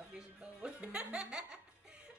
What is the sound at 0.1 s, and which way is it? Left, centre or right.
Music, centre.